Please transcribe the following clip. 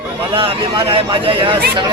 मला अभिमान आहे माझ्या या सगळ्या.